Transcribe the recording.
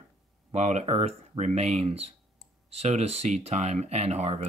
While the earth remains, so does Seedtime and Harvest.